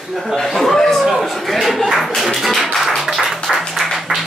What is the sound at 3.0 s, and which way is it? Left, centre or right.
Music, centre.